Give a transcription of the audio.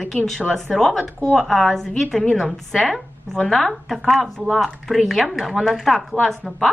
Закінчила сироватку з вітаміном С. Вона така була приємна, вона так класно пахне.